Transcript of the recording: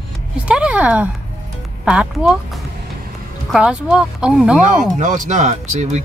Is that a pathwalk? Crosswalk? Oh no. No, no, it's not. See, we